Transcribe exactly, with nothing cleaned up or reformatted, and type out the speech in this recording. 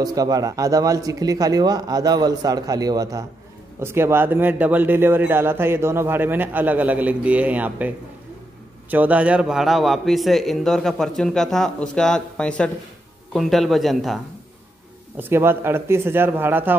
उसका भाड़ा। आधा माल चिखली खाली हुआ, आधा वलसाड़ खाली हुआ था। उसके बाद में डबल डिलीवरी डाला था। ये दोनों भाड़े मैंने अलग अलग लिख दिए हैं यहाँ पे। चौदह हज़ार भाड़ा वापिस से इंदौर का परचून का था, उसका पैंसठ कुंटल वजन था। उसके बाद अड़तीस हज़ार भाड़ा था।